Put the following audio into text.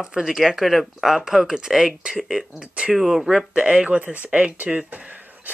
For the gecko to poke its egg to rip the egg with its egg tooth.